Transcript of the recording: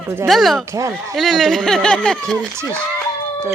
জায়গা নিয়ে খেল, এত বড় জায়গা নিয়ে খেলছিস।